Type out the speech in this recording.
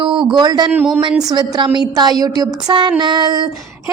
Golden Moments with Ramitha YouTube channel.